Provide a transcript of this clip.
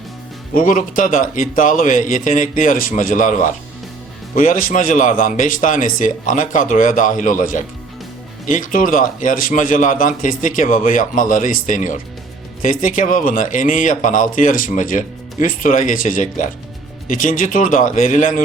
Bu grupta da iddialı ve yetenekli yarışmacılar var. Bu yarışmacılardan 5 tanesi ana kadroya dahil olacak. İlk turda yarışmacılardan testi kebabı yapmaları isteniyor. Testi kebabını en iyi yapan 6 yarışmacı üst tura geçecekler. İkinci turda verilen